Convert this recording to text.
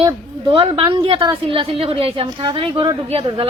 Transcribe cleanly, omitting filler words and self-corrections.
দল বান দিয়া তারা চিল্লা চিল্লি করে আইছে। আমি তাড়াতাড়ি ঘরে ঢুকিয়া দরজা।